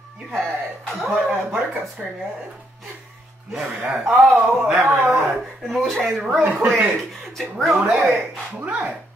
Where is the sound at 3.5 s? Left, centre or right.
Right.